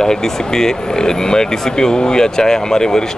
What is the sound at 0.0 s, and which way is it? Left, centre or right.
A man's voice, centre.